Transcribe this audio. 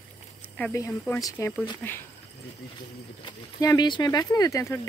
अभी हम पहुंच गए हैं पुल पे। यहाँ बीच में बैठने देते हैं थोड़ी।